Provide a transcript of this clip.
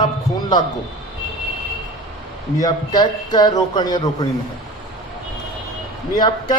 अब खून लाग गो। मी अब कै कै रोकणिया रोकणी नहीं। मी अब कै।